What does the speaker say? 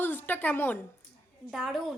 ব্লাউজটা কেমন? দারুণ।